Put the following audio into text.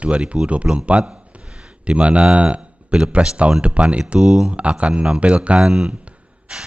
2024, di mana Pilpres tahun depan itu akan menampilkan